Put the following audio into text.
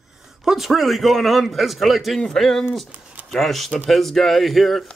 What's really going on, Pez collecting fans? Josh the Pez Guy here.